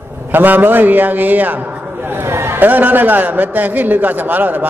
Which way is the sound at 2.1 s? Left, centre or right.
Right.